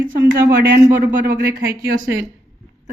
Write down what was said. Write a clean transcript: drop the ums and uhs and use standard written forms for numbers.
समजा वड्यांबरोबर वगैरे खायची असेल.